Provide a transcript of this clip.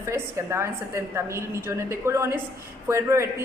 FES, que andaba en 70.000 millones de colones, fue revertida.